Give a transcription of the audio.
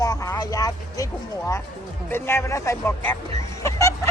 องหายาที่คุมหัว เป็นไงวันนั้นใส่หมวกแก๊ป